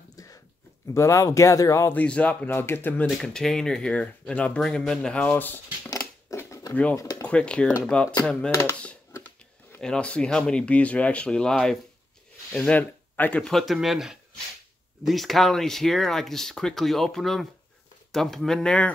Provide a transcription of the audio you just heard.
But I'll gather all these up and I'll get them in a container here, and I'll bring them in the house real quick here in about 10 minutes, and I'll see how many bees are actually alive. And then I could put them in these colonies here. I can just quickly open them, dump them in there.